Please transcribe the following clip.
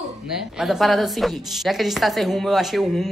Né? Mas a parada é o seguinte, já que a gente tá sem rumo, eu achei o rumo.